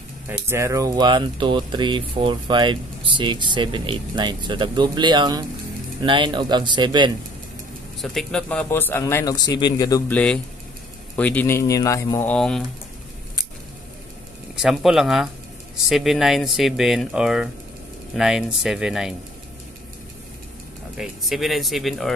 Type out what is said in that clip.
Okay, 0, 1, 2, 3, 4, 5, 6, 7, 8, 9. So nagdoble ang 9 ug ang 7. So take note mga boss, ang 9 ug 7 gadoble, pwede ninyo na himuong example lang ha, 797 or 979. Okay, 797 or